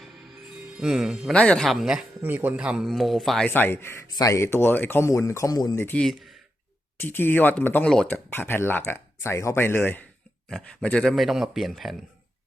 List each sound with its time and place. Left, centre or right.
0.8 s speech: centre
1.3 s speech: centre
1.6 s speech: centre
2.2 s speech: right
2.6 s speech: centre
3.5 s speech: left
4.1 s speech: left
4.4 s speech: left
5.9 s speech: centre
7.0 s speech: left
10.5 s speech: centre